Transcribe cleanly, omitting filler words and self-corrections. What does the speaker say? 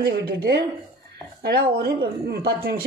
விட்டுட்டு நல்லா ஒரு 10 நிமிஷம்.